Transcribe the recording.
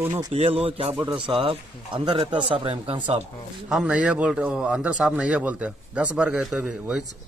उन्होंने PLO क्या बोल रहे साहब, अंदर रहता साहब रहीम खान साहब, हम नहीं है बोल रहे, अंदर साहब नहीं है बोलते। 10 बार गए तो भी वही।